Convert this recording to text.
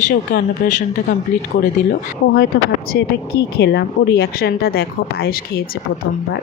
সে ওকে অন্নপ্রাশনটা complete করে দিল। ও হয়তো ভাবছে এটা কি খেলাম। ও রিয়াকশানটা দেখো, পায়েস খেয়েছে প্রথমবার।